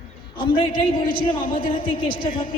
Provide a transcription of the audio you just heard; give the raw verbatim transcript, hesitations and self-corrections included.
আমরা এটাই বলেছিলাম, আমাদের হাতে কেসটা থাকলে।